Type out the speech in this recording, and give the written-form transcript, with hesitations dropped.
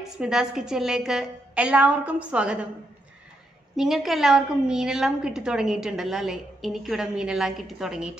സ്മിതാസ് കിച്ചണിലേക്ക് എല്ലാവർക്കും സ്വാഗതം. നിങ്ങൾക്ക് എല്ലാവർക്കും മീനെല്ലാം കിട്ടി തുടങ്ങിയിട്ടുണ്ടല്ലോ അല്ലേ? എനിക്കിവിടെ മീനെല്ലാം കിട്ടി തുടങ്ങിയിട്ടുണ്ട്.